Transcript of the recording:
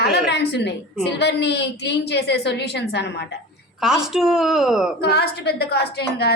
చాలా బ్రాండ్స్ ఉన్నాయి సిల్వర్ ని క్లీన్ చేసే సొల్యూషన్స్ అన్నమాట. కాస్ట్? కాస్ట్ పెద్ద కాస్ట్ ఏం కాదు.